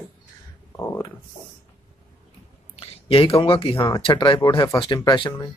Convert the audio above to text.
और यही कहूँगा कि हाँ, अच्छा ट्राइपॉड है फर्स्ट इंप्रेशन में।